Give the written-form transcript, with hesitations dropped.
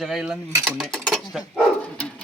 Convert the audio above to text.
ಜಾಗ ಇಲ್ಲ, ನಿಮ್ಮ ಪುಣ್ಯ ಇಷ್ಟ.